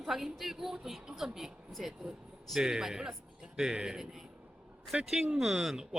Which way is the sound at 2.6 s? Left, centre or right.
Centre.